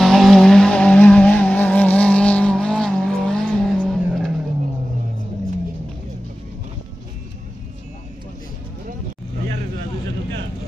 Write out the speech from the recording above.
(no speech)